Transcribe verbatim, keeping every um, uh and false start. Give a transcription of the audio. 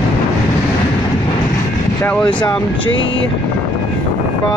That was um, G.